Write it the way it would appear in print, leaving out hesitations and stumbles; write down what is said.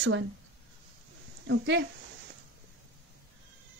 One. Okay.